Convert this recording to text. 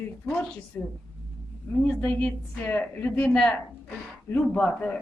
Творчістю, мені здається, людина люба.